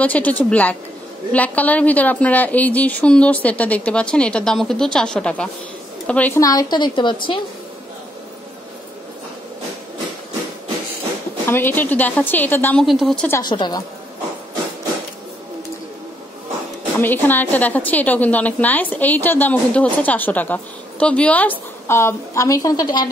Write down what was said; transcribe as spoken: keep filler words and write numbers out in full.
পাচ্ছি এটা হচ্ছে ব্ল্যাক, ব্ল্যাক কালারের ভিতরে আপনারা এই যে সুন্দর সেটটা দেখতে পাচ্ছেন, এটার দামও কিন্তু চারশো টাকা। তারপর এখানে আরেকটা দেখতে পাচ্ছি, আমি এটা একটু দেখাচ্ছি, এটার দামও কিন্তু হচ্ছে চারশো টাকা। আমি এখানে আরেকটা দেখাচ্ছি, এটাও কিন্তু অনেক নাইস, এইটার দামও কিন্তু হচ্ছে চারশো টাকা। তো ভিউয়ার্স, আমি এখানকার।